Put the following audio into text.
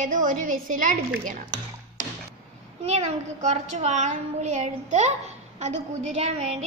ഇത് ഒരു വിസിലടുപ്പിക്കണം. ഇനി നമുക്ക് കുറച്ച് വാളംപുളി എടുത്ത് അത് കുതിരാൻ വേണ്ടി.